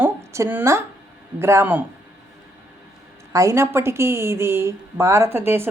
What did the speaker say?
చిన్న గ్రామం అయినప్పటికీ ఇది భారతదేశ.